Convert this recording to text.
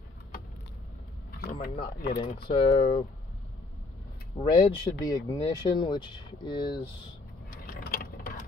What am I not getting? So red should be ignition, which is